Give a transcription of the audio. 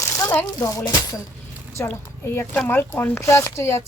XL and double XL. চলো, এই একটা মাল কন্ট্রাস্টে যাচ্ছে।